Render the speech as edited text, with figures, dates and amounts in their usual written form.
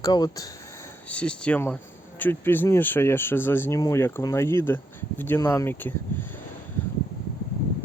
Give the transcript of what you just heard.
Така от система. Чуть пізніше я ще зазніму, як вона їде в динаміки.